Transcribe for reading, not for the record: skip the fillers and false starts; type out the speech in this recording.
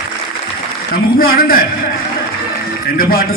നമുക്ക് പാടണ്ടേ? എന്റെ പാട്ട്.